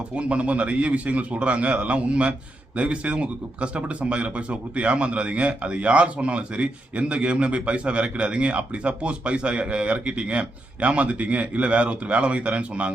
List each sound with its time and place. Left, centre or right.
0.2 s speech: right